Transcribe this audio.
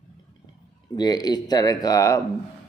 ये इस तरह का।